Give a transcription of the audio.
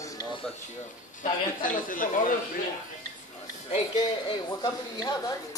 No, está chido. Te avientan los colores. Hey, what company do you have, dog?